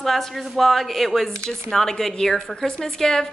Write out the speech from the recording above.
Last year's vlog, it was just not a good year for Christmas gifts.